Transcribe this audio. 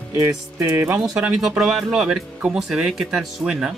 Vamos ahora mismo a probarlo, a ver cómo se ve, qué tal suena.